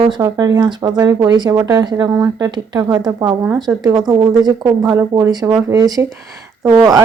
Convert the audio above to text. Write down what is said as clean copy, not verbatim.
সরকারি হাসপাতালের পরিষেবাটা সেরকম একটা ঠিকঠাক হয়তো পাবো না। সত্যি কথা বলতে যে খুব ভালো পরিষেবা পেয়েছি। তো।